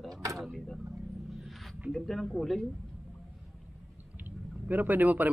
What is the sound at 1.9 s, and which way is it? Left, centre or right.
Speech, centre.